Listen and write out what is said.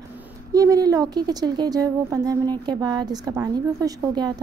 ये मेरी लौकी के छिलके जो है वो 15 मिनट के बाद इसका पानी भी खुश्क हो गया था।